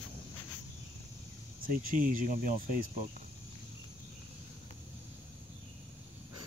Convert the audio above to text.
Say cheese, you're gonna be on Facebook.